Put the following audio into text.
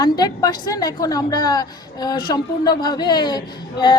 100% এখন আমরা সম্পূর্ণভাবে।